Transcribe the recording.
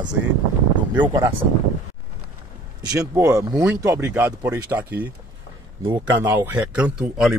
Prazer do meu coração. Gente boa, muito obrigado por estar aqui no canal Recanto Oliveira.